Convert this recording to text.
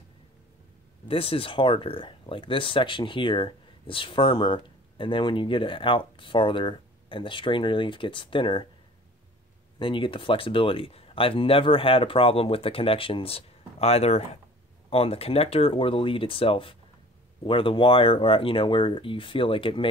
This is harder. Like this section here is firmer, and then when you get it out farther and the strain relief gets thinner, then you get the flexibility. I've never had a problem with the connections, either on the connector or the lead itself, where the wire, or you know, where you feel like it may